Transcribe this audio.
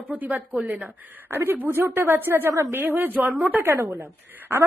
প্রতিবাদ করলে না? আমি ঠিক বুঝে উঠতে পারছি না যে আমরা মেয়ে হয়ে জন্মটা কেন হলাম। আমার।